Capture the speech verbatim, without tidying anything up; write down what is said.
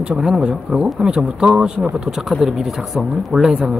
신청을 하는 거죠. 그리고 삼 일 전부터 싱가포르 도착 카드를 미리 작성을 온라인상으로.